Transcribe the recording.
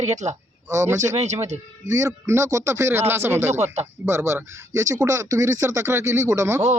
घेतला. म्हणजे 182 मध्ये. विहीर न खोदता फेर घेतला असं म्हणताय? न खोदता. बरं बरं याची कुठं तुम्ही रितसर तक्रार केली कुठं मग? हो.